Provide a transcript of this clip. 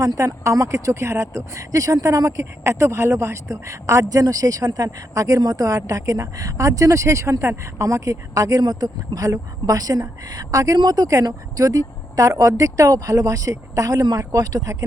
সন্তান আমাকে চোখে হারাতো, যে সন্তান আমাকে এত ভালোবাসতো, আজ যেন সেই সন্তান আগের মতো আর ডাকে না, আজ যেন সেই সন্তান আমাকে আগের মতো ভালোবাসে না। আগের মতো কেন, যদি তার অর্ধেকটাও ভালোবাসে তাহলে মার কষ্ট থাকে।